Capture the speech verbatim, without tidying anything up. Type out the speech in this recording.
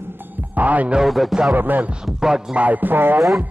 I know the government's bugged my phone.